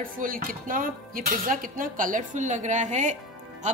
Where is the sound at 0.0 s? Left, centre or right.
Right.